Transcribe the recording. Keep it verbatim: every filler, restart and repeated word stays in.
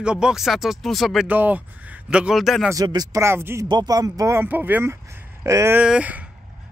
Boksa to tu sobie do, do Goldena, żeby sprawdzić, bo, pan, bo wam powiem, yy,